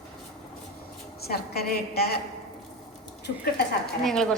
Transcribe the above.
ശർക്കര ഇട്ട ചുക്കിട്ട ശർക്കര. ഞങ്ങൾ.